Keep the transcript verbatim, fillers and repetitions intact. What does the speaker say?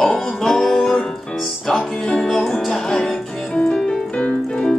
Oh Lord, stuck in Lodi again.